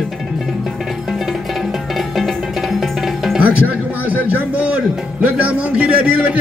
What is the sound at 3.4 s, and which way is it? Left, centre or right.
Speech, right.